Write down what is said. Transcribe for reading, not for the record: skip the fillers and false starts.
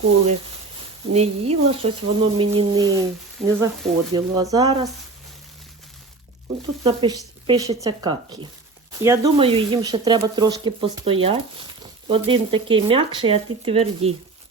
Ніколи не їла, щось воно мені не заходило. А зараз, ну, тут пишеться какі. Я думаю, їм ще треба трошки постояти. Один такий м'якший, а ті тверді.